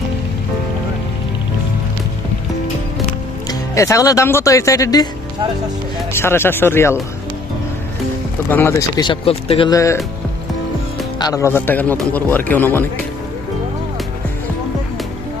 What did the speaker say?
এ ছাগলের দাম কত এই সাইডের? 750 রিয়াল। তো বাংলাদেশে হিসাব করতে গেলে 18,000 টাকার মতন করবো আর কি অনুমানিক।